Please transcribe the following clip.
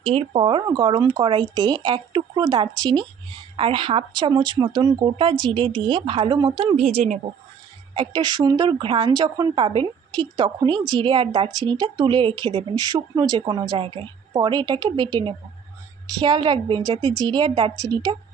এরপর গরম কড়াইতে এক টুকরো দারচিনি আর হাফ চামচ মতন গোটা জিরে দিয়ে ভালো মতন ভেজে নেব। একটা সুন্দর ঘ্রাণ যখন পাবেন ঠিক তখনই জিরে আর দারচিনিটা তুলে রেখে দেবেন শুকনো যে কোনো জায়গায়। পরে এটাকে বেটে নেব। খেয়াল রাখবেন যাতে জিরে আর দারচিনিটা